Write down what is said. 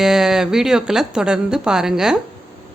வீடியோக்களை தொடர்ந்து பாருங்கள்.